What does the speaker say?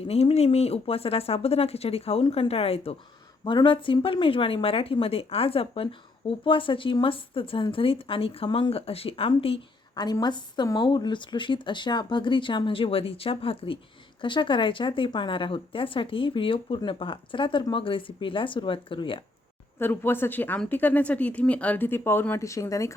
नेहमी नेहमी उपवासाला साबुदाणा खिचडी खाऊन कंटाळा येतो, म्हणूनच सिंपल मेजवानी मराठीमध्ये आज आपण उपवासाची मस्त झणझणीत आणि खमंग अशी आमटी आणि मस्त मऊ लुसलुशीत अशा भगरीच्या म्हणजे वरीच्या भाकरी कशा करायच्या ते पाहणार आहोत. त्यासाठी व्हिडिओ पूर्ण पहा. चला तर मग रेसिपीला सुरुवात करूया. तर उपवासाची आमटी करण्यासाठी इथे मी अर्धी ते पाऊण वाटी शेंगदाणे.